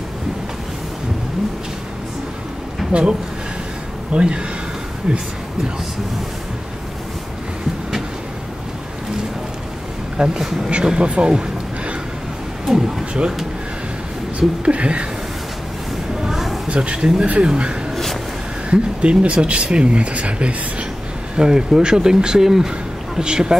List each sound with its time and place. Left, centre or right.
2.9 s speech: right
10.1 s speech: right
12.6 s speech: centre
14.6 s speech: right
16.2 s a sound: centre
16.6 s speech: right
21.4 s speech: centre